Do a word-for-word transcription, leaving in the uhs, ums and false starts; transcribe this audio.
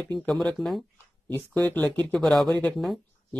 कम रखना है, इसको एक लकीर के बराबर ही रखना है।